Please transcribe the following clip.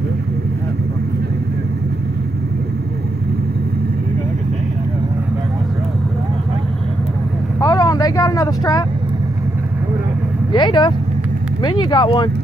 Hold on, they got another strap. Yeah, he does. Minya got one.